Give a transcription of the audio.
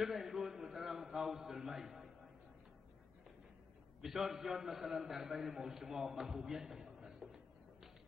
چرا امروز محترم غوث زلمی بسیار زیاد مثلا در بین ما و شما محبوبیت پیدا کرد؟